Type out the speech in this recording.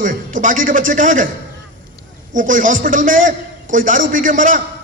हुए, तो बाकी के बच्चे कहाँ गए? वो कोई हॉस्पिटल में है, कोई दारू पी के मरा।